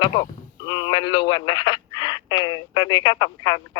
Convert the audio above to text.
ระบบมันรวนนะ เออตอนนี้ก็สำคัญค่ะ